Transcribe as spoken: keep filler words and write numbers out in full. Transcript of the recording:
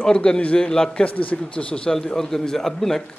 Organiser la caisse de sécurité sociale di organiser at bu nekk.